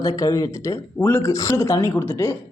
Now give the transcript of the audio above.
அதை கழுவி எடுத்துட்டு உள்ளுக்கு தண்ணி கொடுத்துட்டு.